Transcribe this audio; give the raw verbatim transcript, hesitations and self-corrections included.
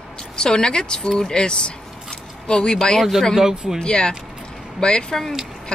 So Nuggets food is, well, we buy it from Oh, the dog food. Yeah, buy it from.